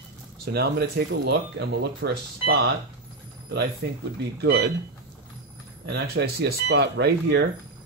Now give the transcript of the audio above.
So now I'm going to take a look, and we'll look for a spot that I think would be good. And actually I see a spot right here.